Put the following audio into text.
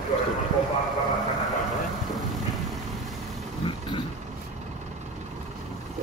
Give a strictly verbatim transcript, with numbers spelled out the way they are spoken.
Esto.